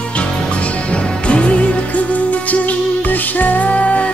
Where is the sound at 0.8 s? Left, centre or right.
Left.